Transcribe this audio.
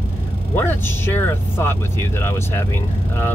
I want to share a thought with you that I was having.